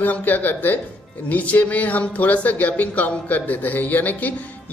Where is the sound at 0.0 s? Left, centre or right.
Left.